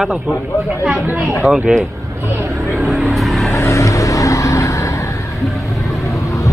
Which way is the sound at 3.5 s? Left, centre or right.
Left.